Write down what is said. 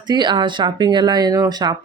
ಆ ಶಾಪಿಂಗ್ ಎಲ್ಲ ಏನೋ ಶಾಪ್.